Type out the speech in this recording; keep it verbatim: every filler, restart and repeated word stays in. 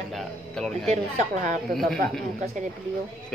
Enggak, telurnya. Nanti rusak lah H P Bapak muka saya video.